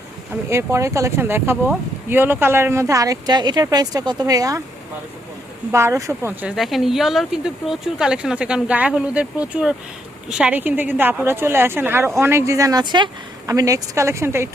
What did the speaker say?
আমি এরপরের কালেকশন দেখাবো ইয়েলো কালারের মধ্যে আরেকটা। এটার প্রাইসটা কত ভাইয়া? 1250। দেখেন ইয়েলোর কিন্তু প্রচুর কালেকশন আছে, কারণ গায়ে হলুদের প্রচুর শাড়ি কিনতে কিন্তু আপুরা চলে আসেন। আর অনেক ডিজাইন আছে। আমি নেক্সট কালেকশনটা একটু।